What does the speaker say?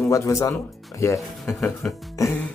Nou pa t jwenn sa non? Yeah.